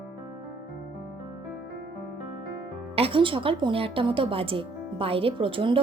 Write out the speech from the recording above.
এখন সকাল 7:45 মতো বাজে। বাইরে প্রচণ্ড।